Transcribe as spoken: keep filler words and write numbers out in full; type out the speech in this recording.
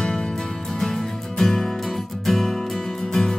(no speech)